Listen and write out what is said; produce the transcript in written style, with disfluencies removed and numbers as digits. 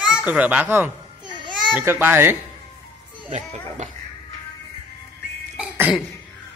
Cực rửa bác không? Mình cực ba ấy. Đây, cực rửa ba.